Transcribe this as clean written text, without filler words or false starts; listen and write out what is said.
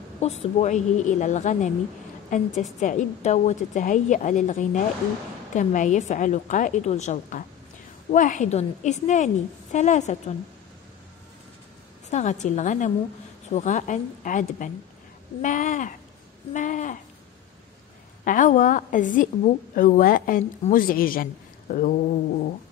أصبعه إلى الغنم أن تستعد وتتهيأ للغناء كما يفعل قائد الجوقة. واحد، اثنان، ثلاثة. صغت الغنم صغاء عذبا. ماع ماع. عوى الذئب عواء مزعجا. عو.